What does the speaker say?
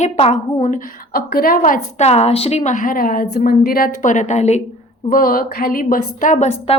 हे पाहून 11 वाजता श्री महाराज मंदिरात परत आले व खाली बसता बसता.